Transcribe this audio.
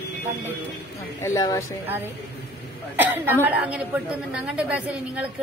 കണ്ടെത്തും. എല്ലാ ഭാഷയും. അതെ, ഞങ്ങൾ അങ്ങനെ പെട്ടെന്ന് ഞങ്ങളുടെ ഭാഷയിൽ നിങ്ങൾ.